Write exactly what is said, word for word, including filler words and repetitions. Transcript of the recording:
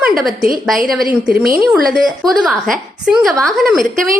மண்டபத்தில் பைரவரின் திருமேனி உள்ளது. பொதுவாக சிங்க வாகனம் இருக்க வேண்டும்.